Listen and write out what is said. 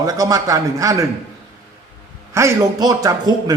และก็มาตรา 151 ให้ลงโทษจำคุก